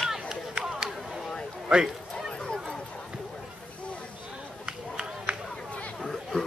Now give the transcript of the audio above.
Hey.